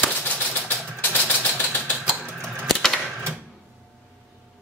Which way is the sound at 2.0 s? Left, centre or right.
Right.